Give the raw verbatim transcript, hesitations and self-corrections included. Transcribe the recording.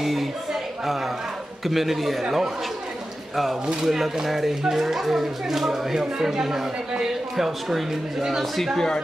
Uh, community at large. Uh, what we're looking at in here is the uh, health fair. We have health screenings, uh, C P R.